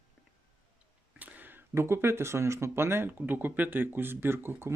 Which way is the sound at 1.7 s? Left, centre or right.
Right.